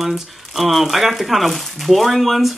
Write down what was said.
I got the kind of boring ones.